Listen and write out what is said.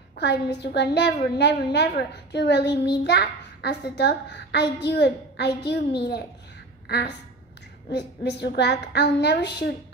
Cried Mr. Quack. Never, never, never. Do you really mean that? Asked the duck. I do mean it, asked Mr. Quack. I'll never shoot.